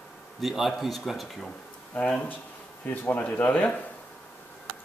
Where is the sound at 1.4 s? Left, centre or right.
Centre.